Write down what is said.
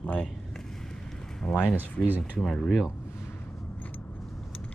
My line is freezing to my reel.